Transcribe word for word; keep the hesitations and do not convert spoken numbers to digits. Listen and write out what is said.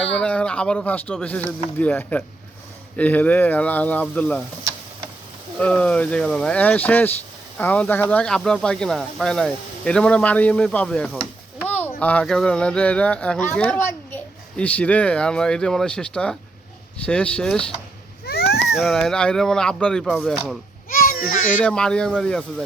মানে এখন আবারও ফার্স্ট হবে শেষের দিক দিয়ে। এই হেরে আর আর আবদুল্লাহ ওই যে গেল না, এই শেষ। এখন দেখা যাক আপনার পায় কিনা, পায় নাই। এটা মনে হয় মারিয়ামই পাবে এখন। আহা, কেউ গেল না। এটা এটা এখন কে ইসি রে, আর এটা মনে হয় শেষটা, শেষ শেষ। এটা এটা মনে হয় আপনারই পাবে এখন। এটা মারিয়া মারি আছে।